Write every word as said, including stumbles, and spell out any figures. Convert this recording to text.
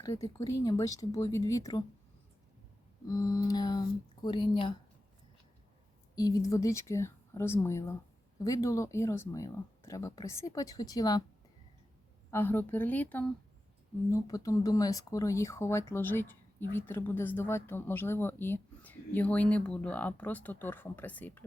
Крити коріння, бачите, бо від вітру коріння і від водички розмило. Видуло і розмило. Треба присипати. Хотіла агроперлітом, ну потім думаю, скоро їх ховати, ложить, і вітер буде здувати, то, можливо, і його і не буду, а просто торфом присиплю.